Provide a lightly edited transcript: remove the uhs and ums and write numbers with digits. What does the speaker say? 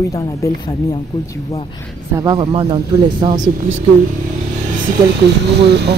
Dans la belle famille en Côte d'Ivoire. Ça va vraiment dans tous les sens, puisque d'ici quelques jours, on